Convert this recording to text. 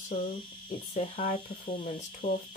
So it's a high performance 12